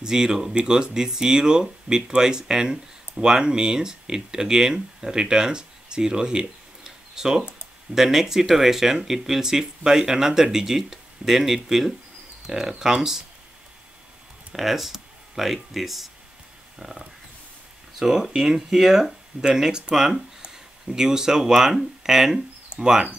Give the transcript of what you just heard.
0, because this 0 bitwise and 1 means it again returns 0 here. So the next iteration it will shift by another digit, then it will comes as like this. So in here the next one gives a 1 and 1.